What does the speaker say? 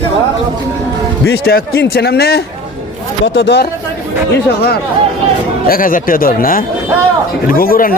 20 টাকা কিনছেন আপনি? কত দর? 20,000। 1000 টাকা দর না? বগুড়ার।